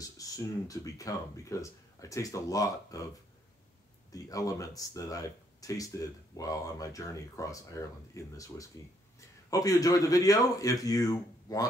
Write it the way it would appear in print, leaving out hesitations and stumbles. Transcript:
Soon to become, because I taste a lot of the elements that I've tasted while on my journey across Ireland in this whiskey. Hope you enjoyed the video. If you want